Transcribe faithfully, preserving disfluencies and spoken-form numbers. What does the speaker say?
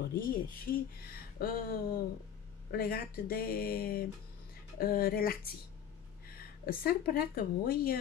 Și uh, legat de uh, relații. S-ar părea că voi